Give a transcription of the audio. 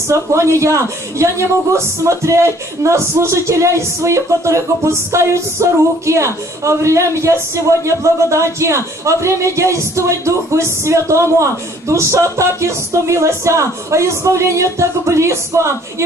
Беззакония. Я не могу смотреть на служителей своих, которых опускаются руки. А время сегодня благодати, а время действовать Духу Святому. Душа так истомилась, а избавление так близко. И